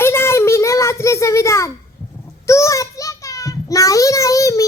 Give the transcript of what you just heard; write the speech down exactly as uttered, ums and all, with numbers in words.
नाही, मी नाही वाचले संविधान. तू वाचले का? नाही नाही मी.